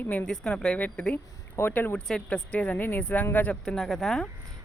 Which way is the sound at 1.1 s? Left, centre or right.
Left.